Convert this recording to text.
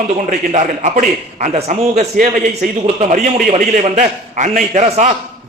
வந்து கொண்டிருக்கின்றார்கள். அப்படி அந்த சமூக சேவையை செய்து கொடுத்த மரியமுடைய வழியிலே வந்த அன்னை தெரசா.